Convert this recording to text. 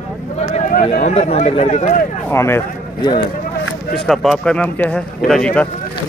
ये आमिर नाम एक लड़के का। आमिर। जी हाँ। इसका बाप का नाम क्या है, पिताजी का?